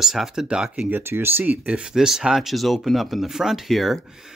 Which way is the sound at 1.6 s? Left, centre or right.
Centre.